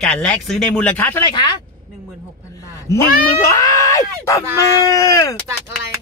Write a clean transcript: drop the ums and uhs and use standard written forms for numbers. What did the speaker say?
การแลกซื้อในมูลค่าเท่าไหร่คะ 16,000 บาท 10,000ว้ายตบมือ จากอะไร?